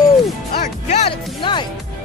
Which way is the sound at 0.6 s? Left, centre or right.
Left.